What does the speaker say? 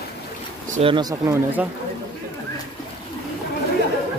सो हेर्न सक्नुहुनेछ।